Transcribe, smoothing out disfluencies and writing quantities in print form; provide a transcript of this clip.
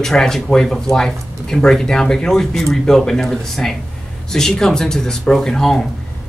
Tragic wave of life can break it down, but it can always be rebuilt, but never the same. So she comes into this broken home.